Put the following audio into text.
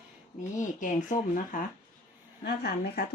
นี่แกงส้มนะคะ น่าทานไหมคะ?